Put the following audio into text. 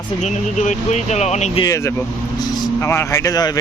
বাসের জন্য যদি ওয়েট করি তাহলে অনেক দেরি হয়ে যাবো, আমার হাইটে যাওয়া।